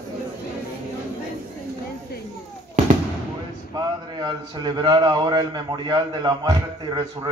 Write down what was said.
Pues, Padre, al celebrar ahora el memorial de la muerte y resurrección